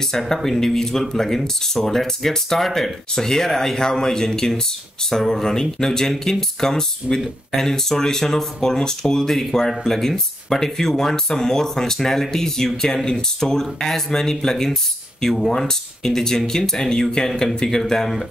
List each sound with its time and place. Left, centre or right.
0.3 s speech: centre